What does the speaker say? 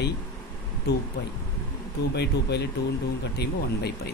Two pi. Two by two പൈയിൽ ടൂവും ടൂവും cut ചെയ്യുമ്പോൾ one by pi.